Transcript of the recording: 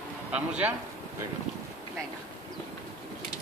¿Vamos ya? Venga. Venga.